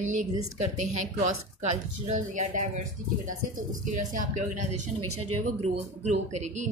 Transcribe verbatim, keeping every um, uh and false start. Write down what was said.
Exist करते हैं cross cultural या डाइवर्सिटी की वजह से, तो उसकी वजह से आपकी ऑर्गेनाइजेशन हमेशा जो है वो ग्रो ग्रो करेगी।